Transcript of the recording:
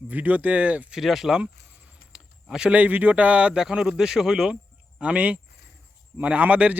ভিডিওতে ফিরে আসলাম। আসলে এই ভিডিওটা দেখানোর উদ্দেশ্য হইল, আমি মানে আমাদের।